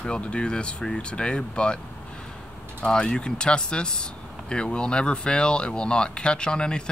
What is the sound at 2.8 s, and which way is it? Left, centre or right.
Speech, centre.